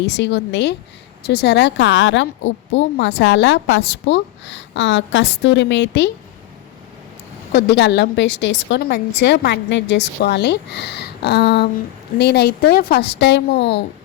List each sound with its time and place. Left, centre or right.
0.0 s speech: left
7.5 s speech: left